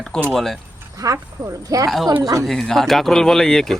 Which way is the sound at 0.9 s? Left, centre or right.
Right.